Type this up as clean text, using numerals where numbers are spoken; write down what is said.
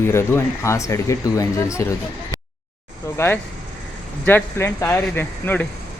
ಇರೋದು ಆ್ಯಂಡ್ ಆ ಸೈಡ್ಗೆ ಟೂ ಎಂಜಿನ್ಸ್ ಇರೋದು. So guys, jet plane tyre ಇದೆ ನೋಡಿ.